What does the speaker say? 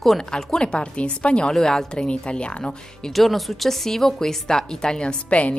con alcune parti in spagnolo e altre in italiano. Il giorno successivo questa Italian Spanish.